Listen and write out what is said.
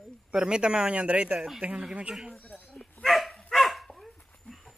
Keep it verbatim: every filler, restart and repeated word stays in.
Permítame, doña Andreita, déjame aquí mucho.